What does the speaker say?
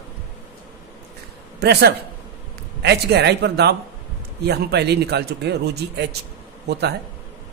Pressure H गहराई पर दाब, ये हम पहले ही निकाल चुके हैं, रो जी एच होता है।